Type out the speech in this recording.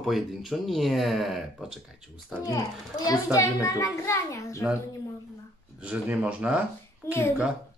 Pojedynczo? Nie. Poczekajcie, ustawimy. Nie, bo ja widziałem na Ustawimy tu. Nagraniach, że to nie można. Że nie można? Nie. Kilka?